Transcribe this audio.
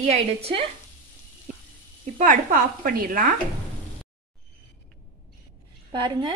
ஆயிடுச்சு. இப்போ அடுப்பை ஆஃப் பண்ணிடலாம். பாருங்க.